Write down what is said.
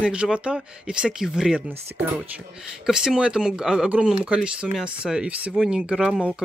Живота и всякие вредности, короче. Ко всему этому огромному количеству мяса и всего ни грамма.